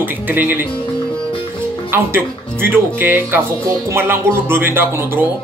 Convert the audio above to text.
Kɛ kelen kelen, anw tɛ vidéo kɛ k'a fɔ ko kuma lankolon dɔ bɛ n da kɔnɔ dɔrɔn.